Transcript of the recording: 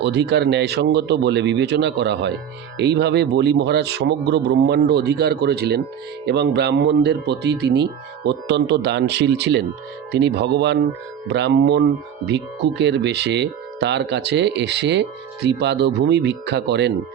অধিকার ন্যায়সঙ্গত বলে বিবেচনা করা হয়। এইভাবে বলি মহারাজ সমগ্র ব্রহ্মাণ্ড অধিকার করেছিলেন এবং ব্রাহ্মণদের প্রতি তিনি অত্যন্ত দানশীল ছিলেন। তিনি ভগবান ব্রাহ্মণ ভিক্ষুকের বেশে তার কাছে এসে ত্রিপাদভূমি ভিক্ষা করেন।